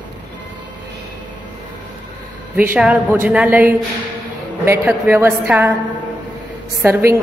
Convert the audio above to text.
વિશાળ ભોજનાલય, બેઠક વ્યવસ્થા, સર્વિંગ.